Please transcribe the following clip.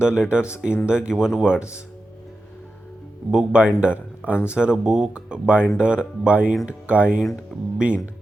The letters in the given words. Book binder. Answer: book, binder, bind, kind, bin.